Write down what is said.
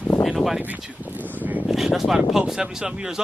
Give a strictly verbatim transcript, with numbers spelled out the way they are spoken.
Ain't nobody beat you. That's why the Pope, seventy-something years old.